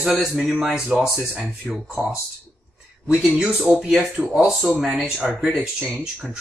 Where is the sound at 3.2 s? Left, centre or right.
Centre.